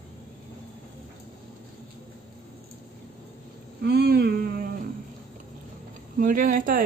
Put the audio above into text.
Miren esta.